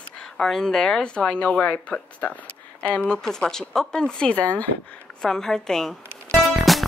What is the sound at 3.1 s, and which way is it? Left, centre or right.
Speech, centre.